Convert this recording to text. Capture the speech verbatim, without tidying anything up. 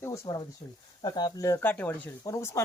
ते उस्मानाबादी शेळी अ, काय आपलं काठेवाडी शेळी पण उस्मान.